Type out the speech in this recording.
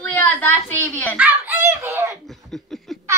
Leon, that's Avian. I'm Avian!